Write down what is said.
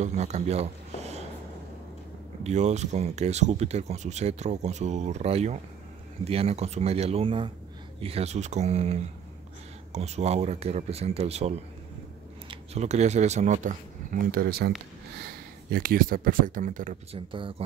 No ha cambiado. Dios, que es Júpiter con su cetro o con su rayo, Diana con su media luna y Jesús con su aura que representa el sol. Solo quería hacer esa nota, muy interesante. Y aquí está perfectamente representada con